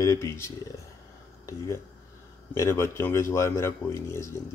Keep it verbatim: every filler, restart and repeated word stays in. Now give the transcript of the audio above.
मेरे पीछे है, ठीक है। मेरे बच्चों के सिवाय मेरा कोई नहीं है इस ज़िंदगी।